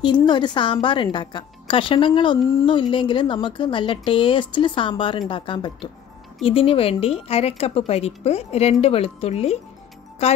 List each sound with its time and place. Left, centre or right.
0.0 s a woman's voice: centre